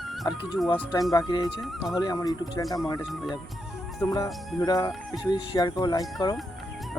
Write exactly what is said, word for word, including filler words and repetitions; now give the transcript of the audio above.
আর কিছু watch time বাকি রয়েছে, তাহলে আমার ইউটিউব চ্যানেলটা মনিটাইজেশন হয়ে যাবে। তোমরা ভিডিওটা বেশি বেশি শেয়ার করো, লাইক করো।